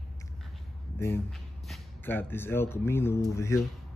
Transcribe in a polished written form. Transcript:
Then got this El Camino over here.